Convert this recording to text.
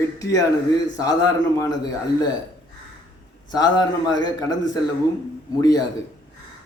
வெற்றியானது சாதாரணமானது அல்ல, சாதாரணமாக கடந்து செல்லவும் முடியாது.